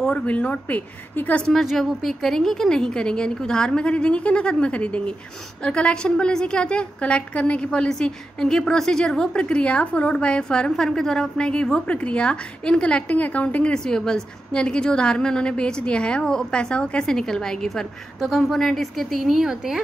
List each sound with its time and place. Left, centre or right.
0.0 s speech: centre
1.5 s a woman's voice: centre; by 13.7 s left
13.7 s a woman's voice: centre